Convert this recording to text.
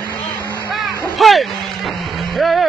Hei!